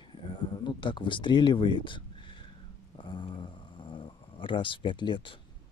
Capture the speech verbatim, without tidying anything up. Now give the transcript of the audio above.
Ну, так выстреливает раз в пять лет.